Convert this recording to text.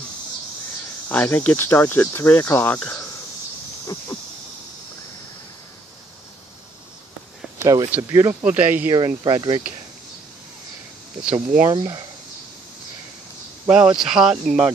I think it starts at 3 o'clock. So it's a beautiful day here in Frederick. It's a warm, well, it's hot and muggy.